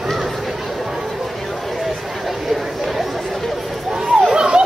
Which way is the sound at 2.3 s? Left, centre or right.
Centre.